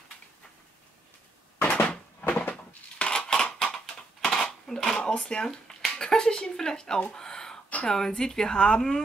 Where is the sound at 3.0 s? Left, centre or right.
Left.